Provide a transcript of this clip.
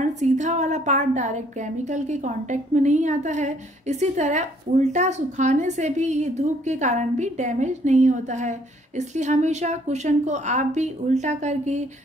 सीधा वाला part direct chemical के कांटेक्ट में नहीं आता है, इसी तरह उल्टा सुखाने से भी ये धूप के कारण भी डैमेज नहीं होता है। इसलिए हमेशा कुशन को आप भी उल्टा करके।